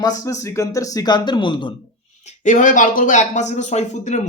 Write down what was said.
মাস হিসেবে শ্রীকান্তের মূলধন। এইভাবে বার করবো এক মাস হিসেবে সৈফুদ্দিনের।